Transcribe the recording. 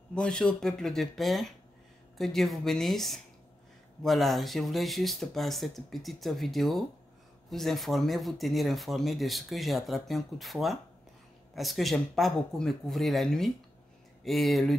Bonjour peuple de paix, que Dieu vous bénisse. Voilà, je voulais juste par cette petite vidéo vous informer, vous tenir informé de ce que j'ai attrapé un coup de froid parce que j'aime pas beaucoup me couvrir la nuit. Et le